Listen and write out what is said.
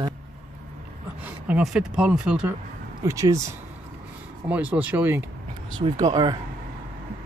I'm going to fit the pollen filter, which is, I might as well show you. So we've got our